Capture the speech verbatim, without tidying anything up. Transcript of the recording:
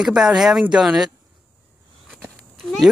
Think about having done it. You